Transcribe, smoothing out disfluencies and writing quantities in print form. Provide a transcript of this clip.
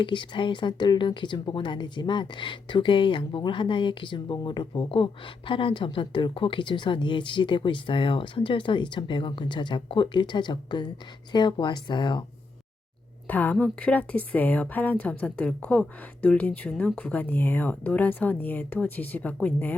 224일선 뚫는 기준봉은 아니지만 두 개의 양봉을 하나의 기준봉으로 보고 파란 점선 뚫고 기준선 위에 지지되고 있어요. 손절선 2100원 근처 잡고 1차 접근 세어보았어요. 다음은 큐라티스예요. 파란 점선 뚫고 눌림 주는 구간이에요. 노란 선 위에도 지지받고 있네요.